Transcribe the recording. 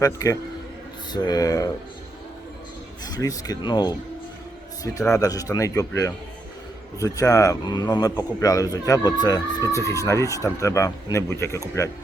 Шкарпетки, це фліски, ну, світера, навіть штани теплі. Взуття, ну, ми покупляли взуття, бо це специфічна річ, там треба не будь-яке купляти.